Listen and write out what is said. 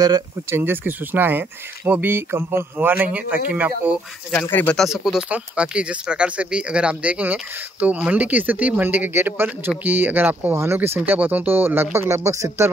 कुछ चेंजेस की सूचना है वो अभी कंफर्म हुआ नहीं है, ताकि मैं आपको जानकारी बता सकूं दोस्तों। बाकी जिस प्रकार से भी अगर आप देखेंगे तो मंडी की स्थिति, मंडी के गेट पर जो कि अगर आपको वाहनों की संख्या बताऊं तो लगभग 70।